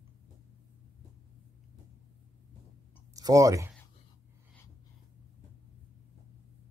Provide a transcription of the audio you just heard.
40.